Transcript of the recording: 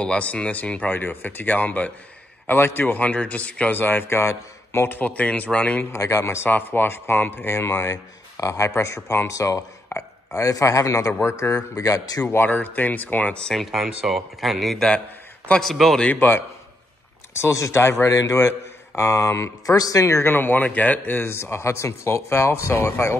Less than this, you can probably do a 50 gallon, but I like to do 100 just because I've got multiple things running. I got my softwash pump and my high pressure pump. So if I have another worker, we got two water things going at the same time. So I kind of need that flexibility, but so let's just dive right into it. First thing you're gonna wanna get is a Hudson float valve. So if I